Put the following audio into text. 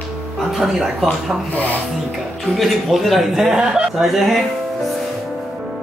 안 타는 게 나을 것 같아. 한 번 더 나왔으니까. 종현이 벗으라 이제. 자, 이제 해.